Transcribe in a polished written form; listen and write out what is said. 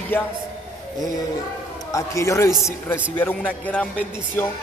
Aquí ellos recibieron una gran bendición.